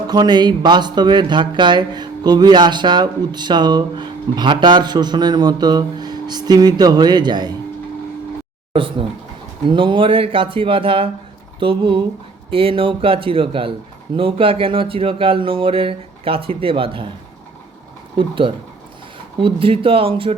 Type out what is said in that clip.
ক্ষণেই বাস্তবের ধাক্কায় কবির আশা, উৎসাহ ভাটার শোষণের মতো স্তিমিত হয়ে যায়। প্রশ্ন, নোঙরের কাছি বাঁধা তবু এ নৌকা চিরকাল, নৌকা কেন চিরকাল নোঙরের কাছিতে বাঁধা? উত্তর, উদ্ধৃত অংশ।